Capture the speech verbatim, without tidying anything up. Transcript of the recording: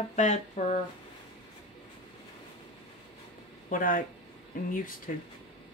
Bad for what I am used to.